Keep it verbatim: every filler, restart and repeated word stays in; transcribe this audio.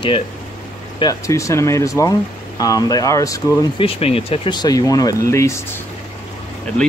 Get about two centimeters long. Um, they are a schooling fish, being a tetras, so you want to at least, at least.